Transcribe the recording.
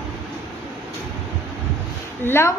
Love.